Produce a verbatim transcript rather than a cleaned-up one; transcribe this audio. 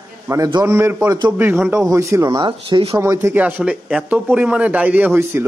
মানে জন্মের পরে চব্বিশ ঘন্টাও হয়েছিল না, সেই সময় থেকে আসলে এত পরিমাণে ডায়রিয়া হয়েছিল।